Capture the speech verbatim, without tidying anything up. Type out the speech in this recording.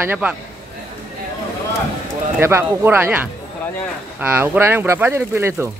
Hanya Pak. Ya Pak, ukurannya. Ukurannya. Nah, ukuran yang berapa aja dipilih tuh?